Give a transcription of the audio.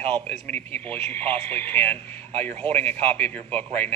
Help as many people as you possibly can. You're holding a copy of your book right now.